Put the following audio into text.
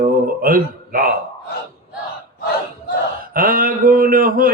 আল্লাহ। আগুন।